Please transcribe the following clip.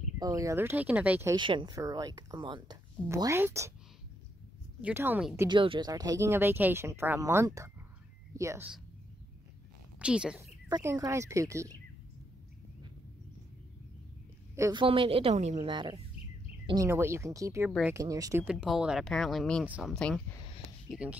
Oh yeah, they're taking a vacation for like a month. What? You're telling me the JoJo's are taking a vacation for a month? Yes. Jesus freaking Christ, Pookie. Full man, it don't even matter. And you know what? You can keep your brick and your stupid pole that apparently means something. You can keep.